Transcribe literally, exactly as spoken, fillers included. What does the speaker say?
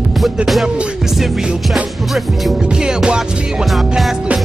With the devil, the serial travels peripheral. You can't watch me when I pass through.